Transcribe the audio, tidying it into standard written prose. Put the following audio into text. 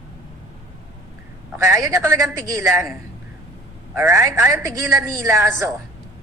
Okay, ayaw niya talagang tigilan. Alright? Ayaw tigilan ni Lazo.